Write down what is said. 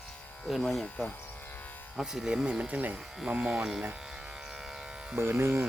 เอิ้นว่าหยังก็ เฮาสิเล็มให้มันจั่งใด มอๆ นี่นะ เบอร์ 1